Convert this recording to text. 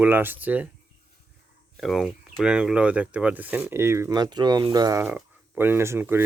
ফুল আসছে এবং ফুলেরগুলোও দেখতে পারতেছেন। এই মাত্র আমরা পলিনেশন করে।